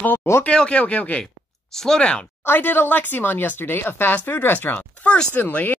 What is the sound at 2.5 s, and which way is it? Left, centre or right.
Speech, left.